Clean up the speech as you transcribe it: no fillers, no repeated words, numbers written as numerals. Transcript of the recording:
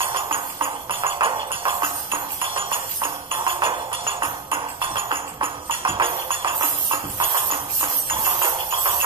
(no speech)